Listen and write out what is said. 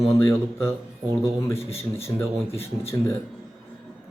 Kumandayı alıp da orada 15 kişinin içinde, 10 kişinin içinde.